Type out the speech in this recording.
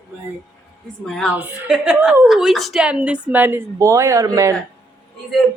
This is my house. Oh, which time this man is boy or man? He's a.